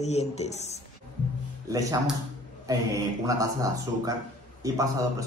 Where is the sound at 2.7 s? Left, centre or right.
Centre.